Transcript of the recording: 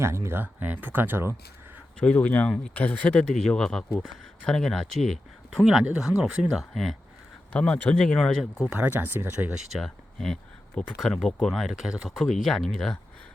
아닙니다. 예, 북한처럼 저희도 그냥 계속 세대들이 이어가 갖고 사는 게 낫지 통일 안 돼도 상관없습니다. 예. 다만 전쟁 일어나지 않고 바라지 않습니다. 저희가 진짜. 예. 뭐 북한을 먹거나 이렇게 해서 더 크게 이게 아닙니다.